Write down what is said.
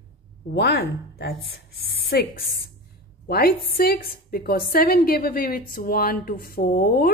1, that's 6. Why it's 6? Because 7 gave away its 1 to 4.